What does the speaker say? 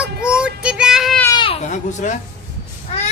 घुस रहा है। कहाँ घुस रहा है?